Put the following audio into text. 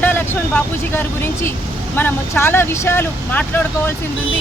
లక్ష్మణ్ బాపూజీ గారి గురించి మనము చాలా విషయాలు మాట్లాడుకోవాల్సింది ఉంది.